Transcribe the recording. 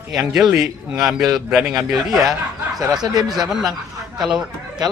Yang jeli berani ngambil dia, saya rasa dia bisa menang. Kalau